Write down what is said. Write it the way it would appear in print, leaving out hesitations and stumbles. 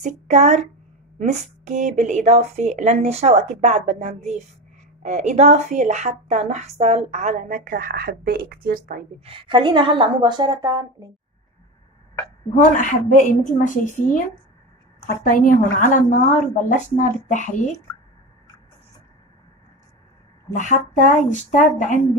سكر، مسكة، بالإضافة للنشا، وأكيد بعد بدنا نضيف إضافة لحتى نحصل على نكهة أحبائي كتير طيبة. خلينا هلأ مباشرة. وهون أحبائي مثل ما شايفين حطيناهم على النار وبلشنا بالتحريك لحتى يشتد عندي.